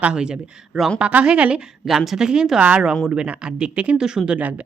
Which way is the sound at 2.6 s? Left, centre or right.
Right.